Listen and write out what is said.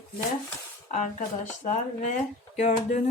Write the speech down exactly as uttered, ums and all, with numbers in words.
Arkadaşlar ve gördüğünüz